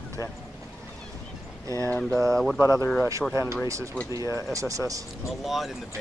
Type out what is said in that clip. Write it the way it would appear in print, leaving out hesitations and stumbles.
Okay. And what about other shorthanded races with the SSS? A lot in the